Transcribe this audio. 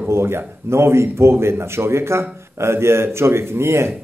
Antropologija, novi pogled na čovjeka, gdje čovjek nije